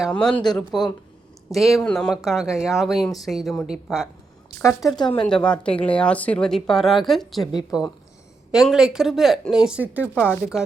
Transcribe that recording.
அமர்ந்திருப்போம். தேவன் நமக்காக யாவையும் செய்து முடிப்பார். கர்த்தர் தாம் இந்த வார்த்தைகளை ஆசீர்வதிப்பாராக. ஜெபிப்போம். எங்களை கிருபை நேசித்து பாதுகாத்து.